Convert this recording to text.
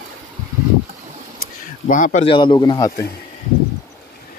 वहाँ पर ज़्यादा लोग नहाते हैं।